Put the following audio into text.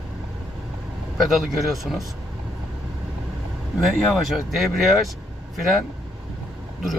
Pedalı görüyorsunuz. Ve yavaş yavaş debriyaj, fren duruyor.